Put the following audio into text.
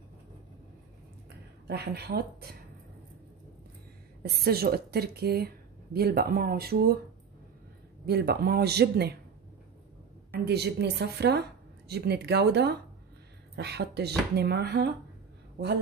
رح نحط السجق التركي، بيلبق معه شو؟ بيلبق معه الجبنة. عندي جبنة صفرة، جبنة جودة، رح أحط الجبنة معها. وهلا.